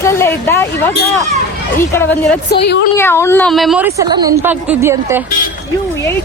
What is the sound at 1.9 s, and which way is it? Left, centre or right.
Speech, centre.